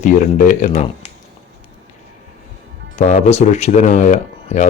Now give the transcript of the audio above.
തീരണ്ടേ എന്നാണ്. പാപസുരക്ഷിതനായ.